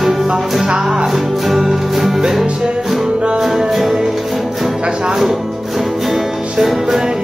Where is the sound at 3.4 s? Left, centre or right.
Centre.